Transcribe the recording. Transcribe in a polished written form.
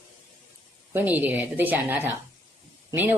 ခွင်းနီတွေတတိရှာနားထောင်မင်းတို့။